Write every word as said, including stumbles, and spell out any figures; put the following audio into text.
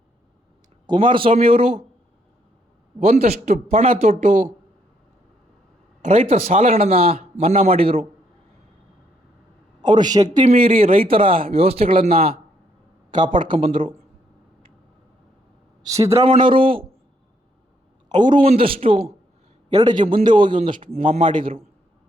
ಕುಮಾರಸ್ವಾಮಿಯವರು ಒಂದಷ್ಟು ಪಣ ತೊಟ್ಟು ರೈತರ ಸಾಲಗಳನ್ನು ಮನ್ನಾ ಮಾಡಿದರು. ಅವರು ಶಕ್ತಿ ಮೀರಿ ರೈತರ ವ್ಯವಸ್ಥೆಗಳನ್ನು ಕಾಪಾಡ್ಕೊಂಬಂದರು. ಸಿದ್ದರಾಮಣ್ಣವರು ಅವರು ಒಂದಷ್ಟು ಎರಡು ಹೆಜ್ಜೆ ಮುಂದೆ ಹೋಗಿ ಒಂದಷ್ಟು ಮಾಡಿದರು.